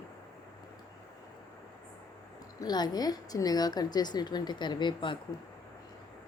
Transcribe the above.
అలాగే చిన్నగా కట్ చేసినటువంటి కరివేపాకు.